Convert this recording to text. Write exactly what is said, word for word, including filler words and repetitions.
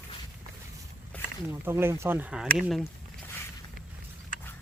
อืมต้องเร่งซ่อนหานิดนึง